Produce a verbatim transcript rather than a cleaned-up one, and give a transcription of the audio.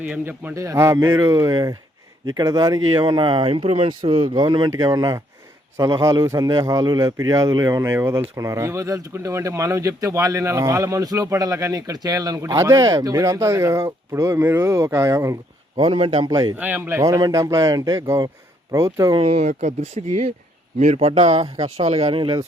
ఏం చెప్పమంటే ఆ, మీరు ఇక్కడ దానికి ఏమన్నా ఇంప్రూవ్మెంట్స్, గవర్నమెంట్కి ఏమన్నా సలహాలు, సందేహాలు లేదా ఫిర్యాదులు ఏమన్నా ఇవ్వదలుచుకున్నారా? ఇవ్వదలుచుకుంటే అంటే మనం చెప్తే వాళ్ళు వినాలి, వాళ్ళ మనసులో పడాలి. కానీ ఇక్కడ చేయాలనుకుంటే అదే మీరంతా ఇప్పుడు మీరు ఒక government employee. Employee. Government employee అంటే గవ- ప్రభుత్వం యొక్క దృష్టికి మీరు పడ్డ కష్టాలు కానీ లేదా.